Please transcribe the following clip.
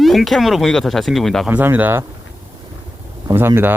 폰캠으로 보니까 더 잘생겨 보인다. 감사합니다. 감사합니다.